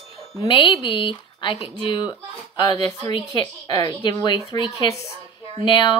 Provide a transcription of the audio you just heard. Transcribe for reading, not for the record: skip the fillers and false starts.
Maybe I could do the give away 3 Kiss nail.